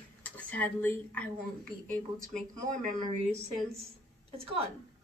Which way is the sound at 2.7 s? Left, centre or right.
Right.